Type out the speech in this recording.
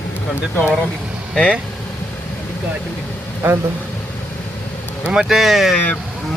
അതെന്താ മറ്റേ?